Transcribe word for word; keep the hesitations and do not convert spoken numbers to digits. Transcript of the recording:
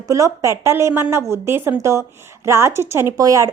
అదుపులో పెట్టలేమన్న ఉద్దేశంతో రాజు చనిపోయాడు.